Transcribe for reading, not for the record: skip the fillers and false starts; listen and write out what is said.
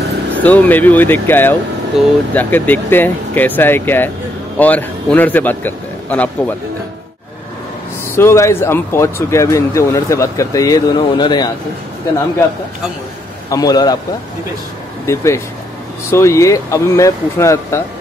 तो मैं भी वही देख के आया हूँ, तो जाके देखते हैं कैसा है क्या है और ओनर से बात करते हैं और आपको बताते हैं। सो गाइज हम पहुँच चुके हैं अभी, इनसे ओनर से बात करते हैं। ये दोनों ओनर हैं यहाँ के। इसका नाम क्या है आपका? अमोल। अमोल। और आपका? दीपेश। दीपेश। सो ये अभी मैं पूछना चाहता।